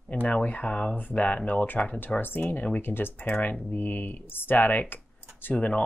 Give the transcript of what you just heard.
And now we have that null attractant to our scene, and we can just parent the static to the null